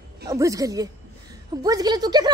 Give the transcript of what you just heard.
बुझ गेलिए, बुझ गेलिए तू केकरा।